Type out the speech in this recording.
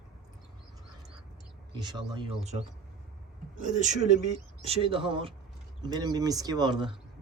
İnşallah iyi olacak. Ve de şöyle bir şey daha var. Benim bir miski vardı.